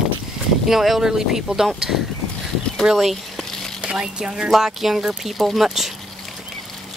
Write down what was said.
You know, elderly people don't really like younger people much.